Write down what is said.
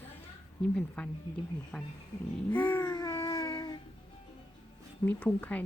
ยิ้มเห็นฟัน ยิ้มเห็นฟัน มีพุงใคร